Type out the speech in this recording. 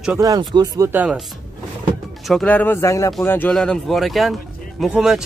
Choklarimizni ko'rsatib o'tamiz. Choklarimiz zanglab qo'ygan joylarimiz bor ekan. Muhimi.